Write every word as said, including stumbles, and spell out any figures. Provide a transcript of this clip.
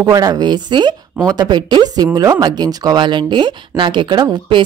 కూడా వేసి మూత పెట్టి సిమ్లో మగ్గించుకోవాలండి. నాకు ఇక్కడ ఉప్పు.